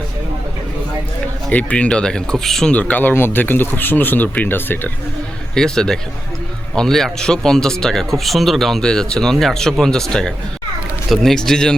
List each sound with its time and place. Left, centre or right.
1.5 s speech: left
2.7 s speech: left
5.5 s speech: centre